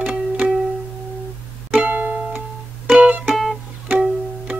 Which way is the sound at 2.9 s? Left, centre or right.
Right.